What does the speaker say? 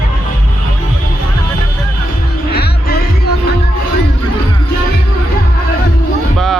বা।